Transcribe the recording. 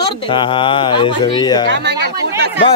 Ajá, ese día.